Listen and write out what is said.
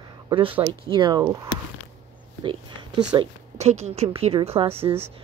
Or just like, you know, like, just like taking computer classes.